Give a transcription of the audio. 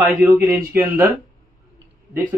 50 की रेंज के अंदर देख सकते।